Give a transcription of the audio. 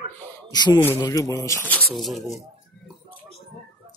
Ушул номерлерге байланышка чыксаңыздар болот.